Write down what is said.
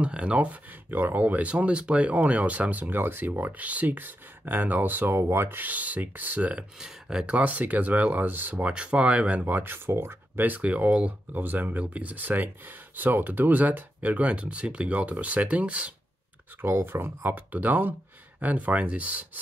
And off your always on display on your Samsung Galaxy Watch 6 and also Watch 6 Classic, as well as Watch 5 and Watch 4. Basically all of them will be the same. So to do that, we are going to simply go to settings, scroll from up to down and find this